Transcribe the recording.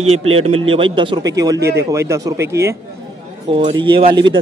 ये प्लेट मिल रही है भाई 10 रुपये की ओनली है, देखो भाई 10 रुपये की है। और ये वाली भी 10।